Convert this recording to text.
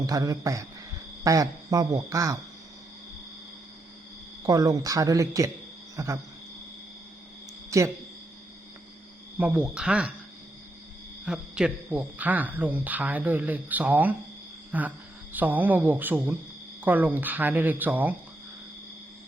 ท้ายด้วยเลข8 8มาบวก9ก็ลงท้ายด้วยเลข7นะครับ7มาบวก5ครับ7บวก5ลงท้ายด้วยเลข2นะฮะ2มาบวก0ก็ลงท้ายด้วยเลข2